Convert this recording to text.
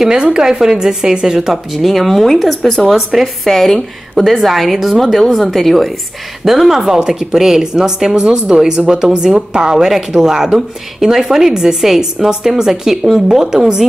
Mesmo que o iPhone 16 seja o top de linha, muitas pessoas preferem o design dos modelos anteriores. Dando uma volta aqui por eles, nós temos nos dois o botãozinho Power aqui do lado, e no iPhone 16 nós temos aqui um botãozinho